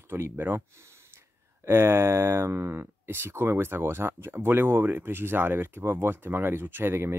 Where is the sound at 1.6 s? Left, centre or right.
Right.